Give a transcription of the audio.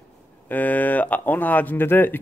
Onun haricinde de.